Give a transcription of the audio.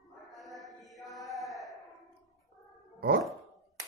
और।